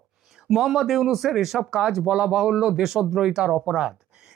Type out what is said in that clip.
মোহাম্মদ ইউনূসের এসব কাজ বলা বাহুল্য দেশদ্রোহিতার অপরাধ।